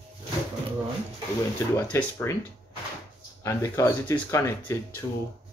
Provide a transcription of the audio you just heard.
We're going to do a test print, and because it is connected to